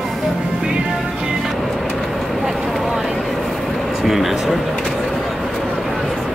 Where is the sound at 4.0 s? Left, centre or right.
Centre.